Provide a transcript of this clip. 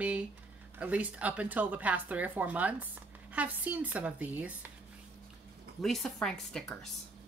Me, at least up until the past 3 or 4 months, have seen some of these Lisa Frank stickers.